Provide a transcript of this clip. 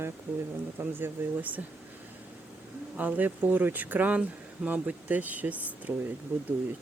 Коли воно там з'явилося. Але поруч кран, мабуть, теж щось строять, будують.